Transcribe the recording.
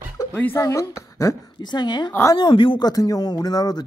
뭐 이상해? 예? 이상해요? 아니요, 미국 같은 경우는 우리나라도.